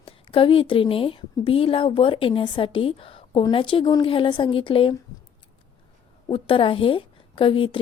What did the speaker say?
कवयित्रीने बीला वर येण्यासाठी कोणाचे गुण घ्यायला सांगितले? उत्तर आहे, कवयित्री.